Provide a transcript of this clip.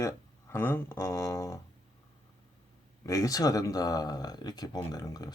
하는 매개체가 된다, 이렇게 보면 되는 거예요.